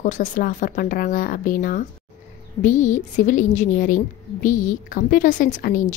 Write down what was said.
கோர்சஸ்லாம் offer பண்ணுறாங்க அப்படின்னா BE civil engineering, BE computer science and